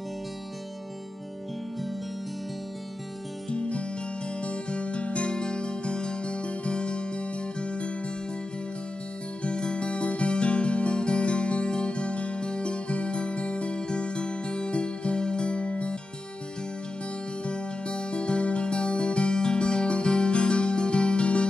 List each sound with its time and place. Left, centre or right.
3.4 s music: left
9.4 s music: left
17.5 s music: left